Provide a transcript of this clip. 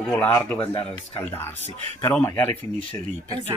Fogolar dove andare a riscaldarsi, però magari finisce lì perché